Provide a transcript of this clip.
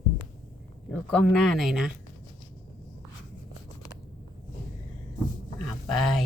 ดูกล้องหน้าหน่อยนะ ไป